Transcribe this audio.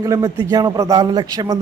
എത്തിക്കുകയാണ് പ്രധാന ലക്ഷ്യമെന്ന്.